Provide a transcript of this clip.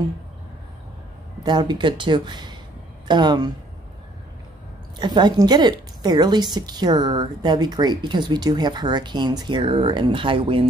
That'll be good too. If I can get it fairly secure, that'd be great, because we do have hurricanes here and high winds.